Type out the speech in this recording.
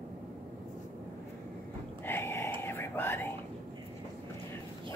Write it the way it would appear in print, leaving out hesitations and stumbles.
Hey, hey, everybody.